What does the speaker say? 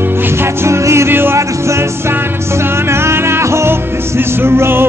I had to leave you at the first sign of sun, and I hope this is the road.